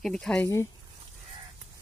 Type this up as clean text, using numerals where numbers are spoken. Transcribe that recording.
के दिखाएगी।